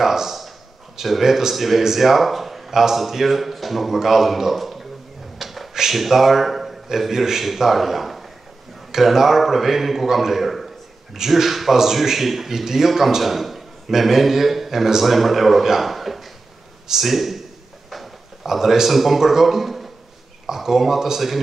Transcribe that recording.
Gaz, që vetes t'i vej zjarr e as të tjerët nuk më kallin dot. Shqiptar e bir shqiptari jam. Krenar për vendin ku kam lehur. Gjysh pas gjyshi i tillë kam qenë, me mendje e me zemër europian. Si? Adresën po më kërkoni? Akoma atë s'e keni.